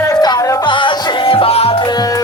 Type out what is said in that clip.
কার বাঁশি বাজে?